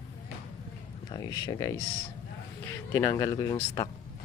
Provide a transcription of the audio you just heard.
Ayos siya guys. Tinanggal ko yung stock.